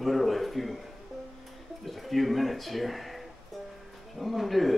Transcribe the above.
Literally just a few minutes here. So I'm going to do